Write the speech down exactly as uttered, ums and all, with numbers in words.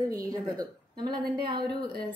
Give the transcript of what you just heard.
വീഴുന്നതും. നമ്മൾ അതിന്റെ ആ ഒരു.